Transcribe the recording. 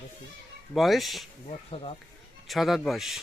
বয়স? 6 দাঁত বয়স।